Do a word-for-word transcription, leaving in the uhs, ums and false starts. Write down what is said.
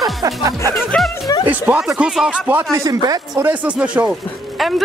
Ist Sportacus auch sportlich im Bett oder ist das eine Show? Ähm,